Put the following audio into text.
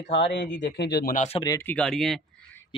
दिखा रहे हैं जी। देखें जो मुनासिब रेट की गाड़ियाँ हैं।